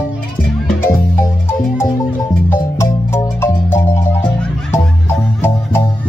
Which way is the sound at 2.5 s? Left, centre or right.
Centre.